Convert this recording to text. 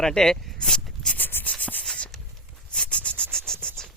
అంటే.